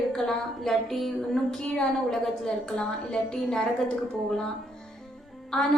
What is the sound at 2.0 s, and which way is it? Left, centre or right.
Speech, centre.